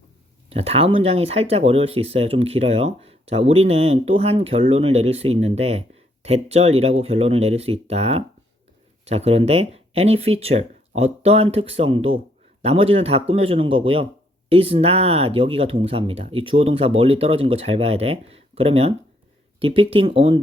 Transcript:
자, 다음 문장이 살짝 어려울 수 있어요. 좀 길어요. 자, 우리는 또한 결론을 내릴 수 있는데 that절이라고 결론을 내릴 수 있다. 자, 그런데 any feature, 어떠한 특성도, 나머지는 다 꾸며주는 거고요. is not, 여기가 동사입니다. 이 주어 동사 멀리 떨어진 거 잘 봐야 돼. 그러면 depicting on.